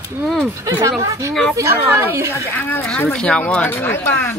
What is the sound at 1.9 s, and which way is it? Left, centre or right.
Speech, right.